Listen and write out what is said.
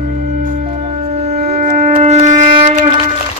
(no speech)